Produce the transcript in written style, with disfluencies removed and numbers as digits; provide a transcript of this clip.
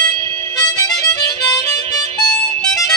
(no speech)